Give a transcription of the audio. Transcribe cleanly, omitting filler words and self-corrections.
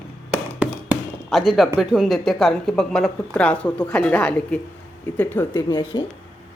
आधी डब्बे ठेवून देते, कारण की मग मला खूप त्रास होतो खाली राहिले की. इथे ठेवते मी अशी.